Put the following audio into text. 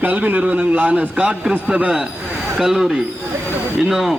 கல்வி நிறுவனங்களான ஸ்காட் கிறிஸ்தவ கல்லூரி, இன்னும்.